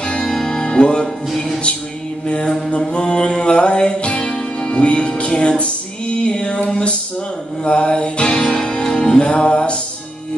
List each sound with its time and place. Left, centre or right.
0.0 s music: left
1.0 s music: centre
2.2 s mantra: left
2.9 s music: left